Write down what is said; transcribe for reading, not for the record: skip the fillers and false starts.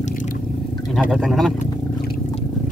Inagaltang na naman.